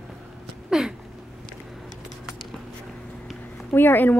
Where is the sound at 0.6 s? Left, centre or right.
Centre.